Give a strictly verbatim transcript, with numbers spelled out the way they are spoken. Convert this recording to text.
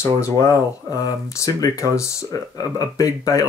As well, um, simply because a, a big bait.